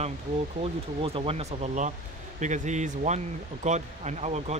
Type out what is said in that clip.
We'll call you towards the oneness of Allah, because He is one God and our God.